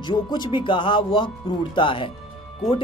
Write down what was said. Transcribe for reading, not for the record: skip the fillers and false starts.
जो कुछ भी कहा वह क्रूरता है। कोर्ट।